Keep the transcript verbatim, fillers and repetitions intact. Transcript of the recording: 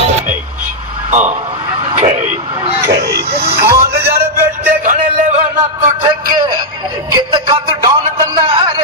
H R K K. मान जा रे बेटे घणे लेवा ना तू ठेके कित का तू डाउन तन्ने।